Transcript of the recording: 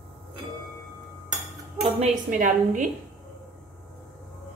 अब मैं इसमें डालूंगी।